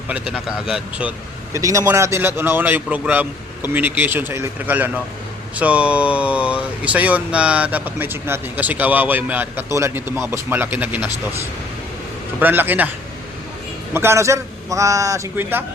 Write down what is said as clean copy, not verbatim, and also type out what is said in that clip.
Palitan na kaagad. So, titingnan muna natin lahat una-una yung program, communication sa electrical ano. So, isa yon na dapat may check natin kasi kawawa yung may katulad nito mga boss, malaki na ginastos. Sobrang laki na. Magkano, sir? Mga 50?